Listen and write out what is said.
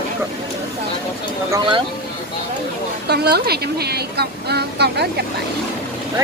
Con lớn. Con lớn 220, con đó 170.